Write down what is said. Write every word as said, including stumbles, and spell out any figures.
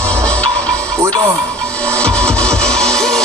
What we doing?